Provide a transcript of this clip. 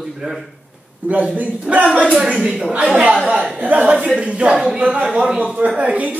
De embreagem. Embreagem de brinde? Embreagem vai de brinde, então. Aí, vai. Embreagem vai de brinde, ó. Tá comprando agora o motor. É, quem